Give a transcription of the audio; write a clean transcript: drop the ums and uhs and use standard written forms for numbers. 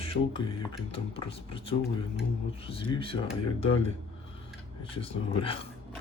Щелкає, як він там спрацьовує. Ну от звівся, а як далі, я, честно говоря.